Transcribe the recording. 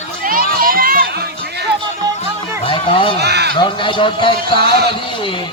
ไม่ต้องโดนไงโดนแข้งซ้ายไปที่